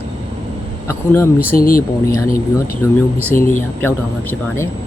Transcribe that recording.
အခုတော့မီးစိမ်းလေးပေါ်နေရနေပြီးတော့ဒီလိုမျိုးမီးစိမ်းလေးကပျောက်သွားမှာဖြစ်ပါတယ်။